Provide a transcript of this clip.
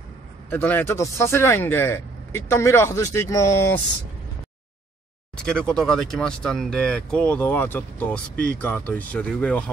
ちょっとさせないんで、一旦ミラー外していきます。つけることができましたんで、コードはちょっとスピーカーと一緒で上を